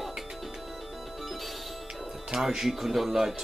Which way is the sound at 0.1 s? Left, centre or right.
Centre.